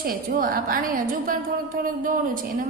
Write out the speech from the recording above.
છે. જો, આ પાણી હજુ પણ થોડુંક થોડુંક ડહોળું છે. એનો